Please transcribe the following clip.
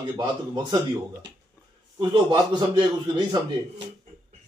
के बाद तो मकसद ही होगा। कुछ लोग बात को समझे, कुछ को नहीं समझे।